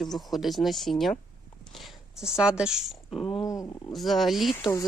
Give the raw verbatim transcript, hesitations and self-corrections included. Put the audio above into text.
Виходить з насіння. Це садиш, ну, за літо, за.